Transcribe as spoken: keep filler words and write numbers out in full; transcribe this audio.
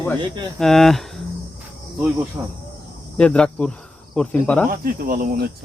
আহ, জৈব সার। এ দ্রাকপুর পশ্চিমপাড়া। মাটি তো ভালো মনে হচ্ছে।